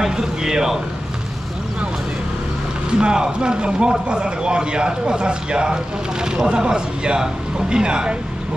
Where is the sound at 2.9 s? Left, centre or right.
Centre.